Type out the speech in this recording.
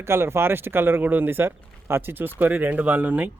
Colour, forest colour కూడా ఉంది sir. వచ్చి చూసుకోరి, రెండు బండ్లు ఉన్నాయి.